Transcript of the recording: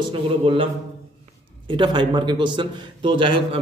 প্রশ্নগুলো বললাম, এটা 5 মার্কের কোশ্চেন। তো যাই হোক।